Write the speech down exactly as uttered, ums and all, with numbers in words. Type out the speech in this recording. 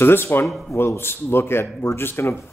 So this one, we'll look at, we're just gonna